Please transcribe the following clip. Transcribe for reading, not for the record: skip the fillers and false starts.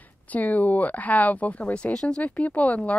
To have conversations with people and learn.